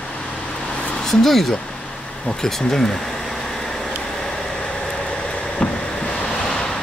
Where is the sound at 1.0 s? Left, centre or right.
Centre.